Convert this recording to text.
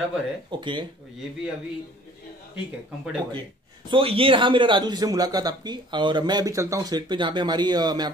बराबर है। ओके। तो ये भी अभी ठीक है, कंफर्टेबल है। सो ये रहा मेरा राजू जी से मुलाकात आपकी, और मैं अभी चलता हूँ सेट पे जहाँ पे हमारी मैं।